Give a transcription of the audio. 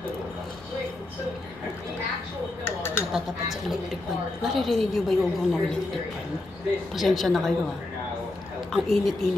Natatapat sa electric fan. Naririnig niyo ba yung ugong ng electric fan? Pasensya na kayo ah. Ang init-init.